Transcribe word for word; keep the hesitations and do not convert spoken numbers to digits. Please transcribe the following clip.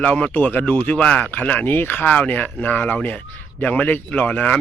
เรามาตรวจกันดูซิว่าขณะนี้ข้าวเนี่ยนาเราเนี่ยยังไม่ได้หล่อน้ำ